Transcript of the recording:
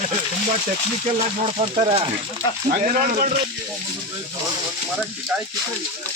ತುಂಬಾ ಟೆಕ್ನಿಕಲ್ ಆಗಿ ನೋಡ್ಕೊಂತಾರೆ. ಮರಕ್ಕೆ ಕಾಯಿ.